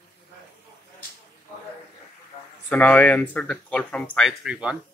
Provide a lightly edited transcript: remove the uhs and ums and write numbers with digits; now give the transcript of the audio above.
So now I answered the call from 531.